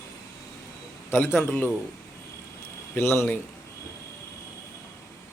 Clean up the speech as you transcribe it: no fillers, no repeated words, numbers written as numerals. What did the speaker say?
తల్లిదండ్రులు పిల్లల్ని.